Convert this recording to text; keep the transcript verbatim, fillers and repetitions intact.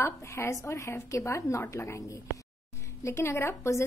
आप हैज और हैव के बाद नॉट लगाएंगे। लेकिन अगर आप।